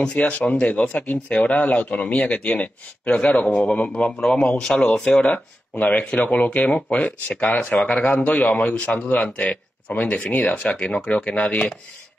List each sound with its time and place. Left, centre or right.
0.1 s speech: left
4.6 s speech: centre
5.2 s speech: left
10.6 s speech: left